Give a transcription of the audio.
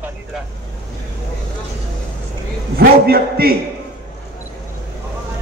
वो व्यक्ति।